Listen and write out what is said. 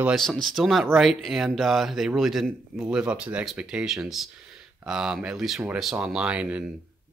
Realized something's still not right, and they really didn't live up to the expectations, at least from what I saw online and